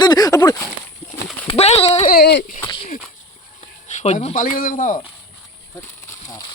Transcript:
পালিয়ে গেছে কোথাও।